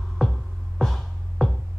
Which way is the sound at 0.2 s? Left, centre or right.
Centre.